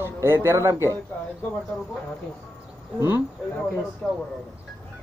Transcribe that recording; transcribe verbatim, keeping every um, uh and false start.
ए, तेरा नाम क्या है? हम्म?